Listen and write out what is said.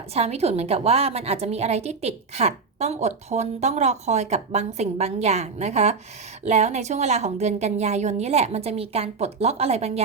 ชาวมิถุนเหมือนกับว่ามันอาจจะมีอะไรที่ติดขัดต้องอดทนต้องรอคอยกับบางสิ่งบางอย่างนะคะ แล้วในช่วงเวลาของเดือนกันยายนนี้แหละมันจะมีการปลดล็อกอะไรบางอย่าง